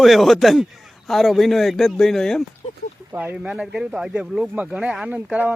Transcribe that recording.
હોતન હારો બન્યો એક નથી બન્યો એમ. તો આવી મહેનત કરી તો આજે બ્લોગમાં ઘણે આનંદ કરાવવાનો.